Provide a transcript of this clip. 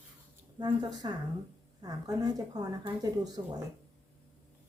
บ้างสักสามก็น่าจะพอนะคะ จะดูสวย